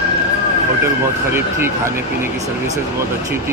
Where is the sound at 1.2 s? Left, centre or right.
Centre.